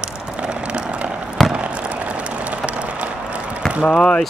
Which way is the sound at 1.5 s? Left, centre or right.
Right.